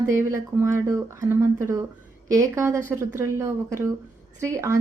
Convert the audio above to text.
దేవిల కుమారుడు హనుమంతుడు. ఏకాదశ రుద్రుల్లో ఒకరు. శ్రీ.